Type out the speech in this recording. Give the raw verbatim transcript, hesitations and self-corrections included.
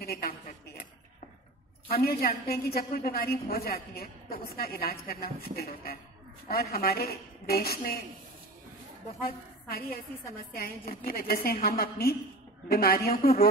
के लिए काम करती है। हम ये जानते हैं कि जब कोई बीमारी हो जाती है तो उसका इलाज करना मुश्किल होता है और हमारे देश में बहुत सारी ऐसी समस्याएं हैं जिनकी वजह से हम अपनी बीमारियों को रोक।